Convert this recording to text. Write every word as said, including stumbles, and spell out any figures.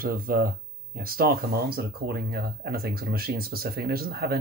Of uh, you know, star commands that are calling uh, anything sort of machine specific, and it doesn't have any.